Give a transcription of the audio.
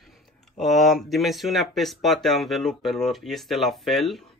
Dimensiunea pe spate a anvelopelor este la fel.